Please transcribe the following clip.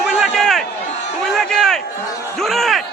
কুমিল্লাকে, কুমিল্লাকে জোরে।